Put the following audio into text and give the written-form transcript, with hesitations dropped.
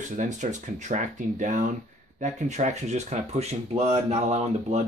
So then starts contracting down. That contraction is just kind of pushing blood, not allowing the blood